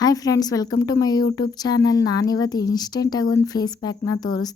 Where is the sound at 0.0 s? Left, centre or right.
Centre.